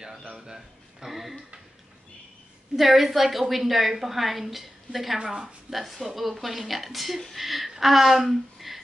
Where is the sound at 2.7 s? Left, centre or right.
Centre.